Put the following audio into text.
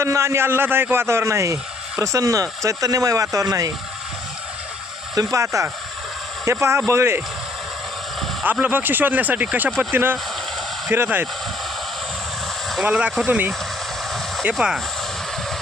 आणि आल्हाददायक वातावरण आहे, प्रसन्न चैतन्यमय वातावरण आहे. तुम्ही पाहता, हे पहा, बगळे आपलं भक्ष्य शोधण्यासाठी कशा पद्धतीनं फिरत आहेत. तुम्हाला दाखवतो मी. हे पहा.